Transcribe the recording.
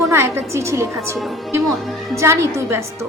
কোনায় একটা চিঠি লেখা ছিল, ইমন, জানি তুই ব্যস্ত।